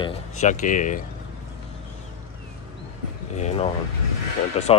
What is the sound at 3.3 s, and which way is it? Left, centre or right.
Speech, centre.